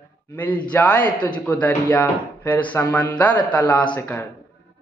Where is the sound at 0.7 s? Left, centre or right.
Centre.